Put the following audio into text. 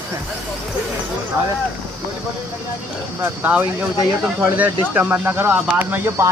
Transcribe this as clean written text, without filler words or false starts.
बताओ इनके जाइए, तुम थोड़ी देर डिस्टर्ब मत ना करो, आप बाद में ये।